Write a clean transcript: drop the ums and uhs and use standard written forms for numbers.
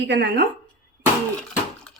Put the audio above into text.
ಈಗ ನಾನು ಈ